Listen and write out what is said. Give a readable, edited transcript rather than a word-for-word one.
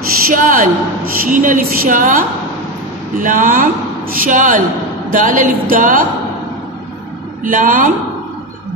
शाल, शीन अलिफ शा, लाम शाल, दाल अलिफ दा, लाम।